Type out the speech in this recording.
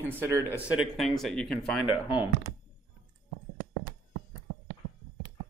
Considered acidic things that you can find at home.